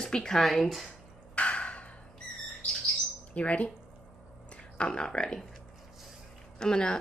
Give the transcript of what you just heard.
Just be kind. You ready? I'm not ready. I'm gonna